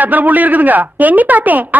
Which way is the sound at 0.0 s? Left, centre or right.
Right.